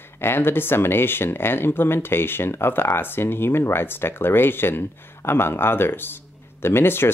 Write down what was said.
and the dissemination and implementation of the ASEAN Human Rights Declaration, among others. The minister